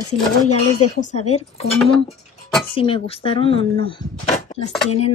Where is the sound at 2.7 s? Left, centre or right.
Centre.